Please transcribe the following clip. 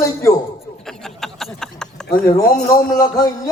લઈ ગયો અને રોમ નોમ લખાઈ.